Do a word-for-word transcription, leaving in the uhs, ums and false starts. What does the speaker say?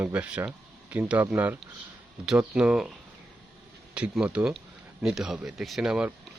ব্যবসা, কিন্তু আপনার যত্ন ঠিকমতো নিতে হবে। দেখছেন আমার।